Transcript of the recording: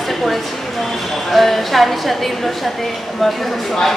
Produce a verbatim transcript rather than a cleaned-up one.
করেছি এবং সায়নীর সাথে, ইন্দ্রর সাথে আমার প্রথম ছবি।